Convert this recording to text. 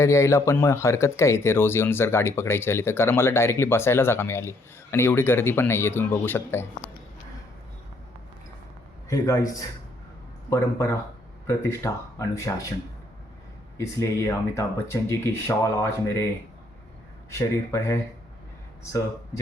यायला पण मग हरकत काय इथे रोज येऊन जर गाडी पकडायची आली तर, कारण मला डायरेक्टली बसायला जागा मिळाली आणि एवढी गर्दी पण नाही आहे, तुम्ही बघू शकताय. हे गाइस, परंपरा, प्रतिष्ठा, अनुशासन, इसलिए ये अमिताभ बच्चन जी की शॉल आज मेरे शरीर पर है. सो.